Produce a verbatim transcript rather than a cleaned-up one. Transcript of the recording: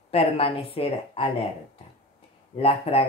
Permanecer alerta. La